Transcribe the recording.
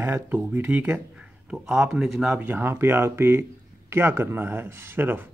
है तो भी ठीक है। तो आपने जनाब यहाँ पे आप क्या करना है, सिर्फ।